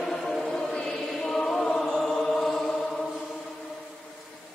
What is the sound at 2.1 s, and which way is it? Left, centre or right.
Chant, centre.